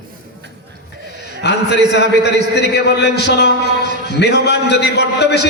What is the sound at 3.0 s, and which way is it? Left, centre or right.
A man's voice, left.